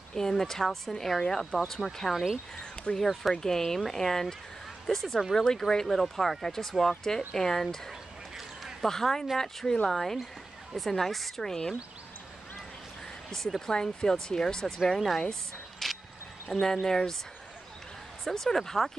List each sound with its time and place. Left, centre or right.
0.1 s speech: centre
5.3 s speech: centre
13.3 s speech: centre
15.0 s speech: centre
15.8 s a sound: centre
16.4 s speech: left
16.8 s speech: centre
18.2 s speech: centre